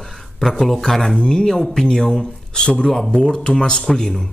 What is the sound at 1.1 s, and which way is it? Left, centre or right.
Speech, centre.